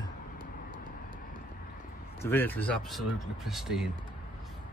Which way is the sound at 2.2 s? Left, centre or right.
Centre.